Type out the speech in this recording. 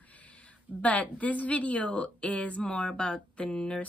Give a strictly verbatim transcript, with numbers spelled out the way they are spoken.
But this video is more about the nurse.